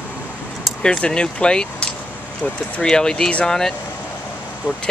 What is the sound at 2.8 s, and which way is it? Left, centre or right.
Speech, centre.